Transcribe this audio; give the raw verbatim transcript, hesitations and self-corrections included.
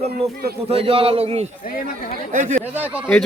লোকটা কোথায় গেল? এই যে।